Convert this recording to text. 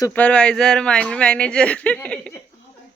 Supervisor, manager.